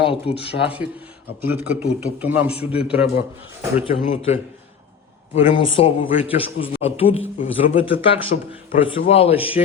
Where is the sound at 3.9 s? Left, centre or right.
Left.